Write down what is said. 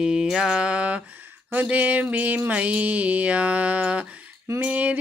मैया, हो देवी मैया मेरी।